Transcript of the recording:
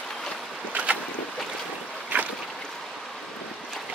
(no speech)